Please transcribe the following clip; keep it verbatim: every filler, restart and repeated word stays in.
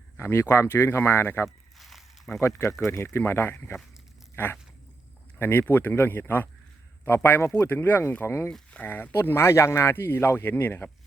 มีความชื้นเข้ามานะครับ มันก็จะเกิดเห็ดขึ้นมาได้นะครับ อ่ะ อันนี้พูดถึงเรื่องเห็ดเนาะ ต่อไปมาพูดถึงเรื่องของอต้นไม้ยางนาที่เราเห็นนี่นะครับ